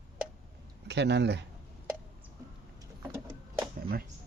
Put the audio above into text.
แค่นั้นเลย เห็นไหม